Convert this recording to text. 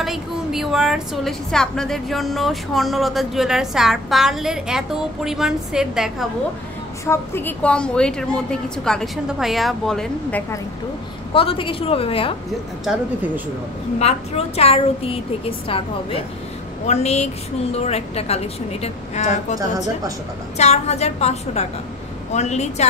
আলাইকুম ভিউয়ার্স, চলে এসেছে আপনাদের জন্য স্বর্ণলতা জুয়েলার্স। আর পার্লের এত পরিমাণ সেট দেখাবো, সব থেকে কম ওয়েটের মধ্যে কিছু কালেকশন। তো ভাইয়া বলেন, দেখান একটু, কত থেকে শুরু হবে ভাইয়া? 4 রতি থেকে শুরু হবে। মাত্র 4 রতি থেকে স্টার্ট হবে। অনেক সুন্দর একটা কালেকশন। এটা কত? 4500 টাকা। 4500 টাকা অনলি।